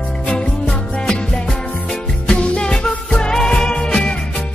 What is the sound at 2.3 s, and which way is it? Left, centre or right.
Music, left.